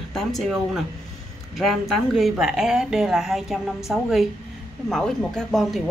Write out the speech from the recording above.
8 CPU nè, RAM 8GB và SSD là 256GB. Cái mẫu X1 Carbon thì.